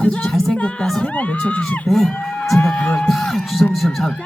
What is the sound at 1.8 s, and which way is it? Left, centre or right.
Speech, centre.